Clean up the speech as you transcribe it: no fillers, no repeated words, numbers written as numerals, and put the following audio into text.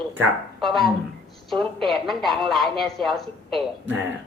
ครับ เพราะว่า08มันดังหลายแม่เสียว18 อ่า